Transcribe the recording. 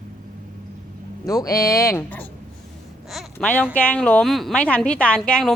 ลุกเอง ไม่ต้องแกล้งล้ม ไม่ทันพี่ตาลแกล้งล้ม